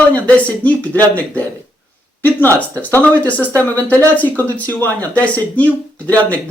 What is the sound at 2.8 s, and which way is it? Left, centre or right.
Speech, left.